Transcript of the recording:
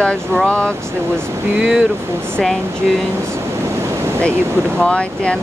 Those rocks, there was beautiful sand dunes that you could hide down.